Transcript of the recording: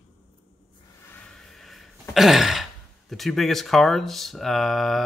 The two biggest cards.